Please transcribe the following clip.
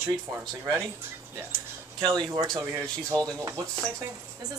Treat for him. So you ready? Yeah. Kelly, who works over here, she's holding, what's the thing? This is